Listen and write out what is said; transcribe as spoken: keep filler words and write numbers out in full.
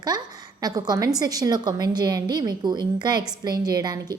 నాకు కామెంట్ సెక్షన్లో కామెంట్ చేయండి, మీకు ఇంకా ఎక్స్ప్లెయిన్ చేయడానికి.